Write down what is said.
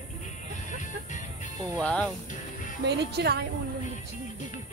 Wow. May lechon na kayo, ulam lechon.